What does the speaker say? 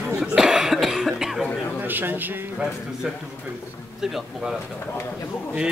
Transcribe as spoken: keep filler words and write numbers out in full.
On a changé. Reste celle que vous connaissez. C'est bien. Bon, voilà. Et